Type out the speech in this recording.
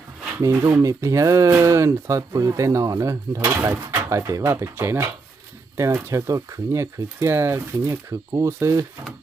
Me ntsuj me plig, txhob pw tej no na, nrog wb pais pem vaj pem tsev na. Tej no chaw tuaj khwv nyiaj khwv txiaj khwv nyiaj khwv kub xwb.